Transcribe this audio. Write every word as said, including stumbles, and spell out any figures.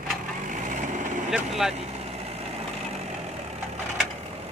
Lift La the.